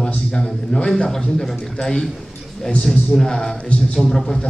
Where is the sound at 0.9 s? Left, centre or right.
Centre.